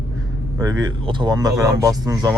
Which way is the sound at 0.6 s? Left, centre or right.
Centre.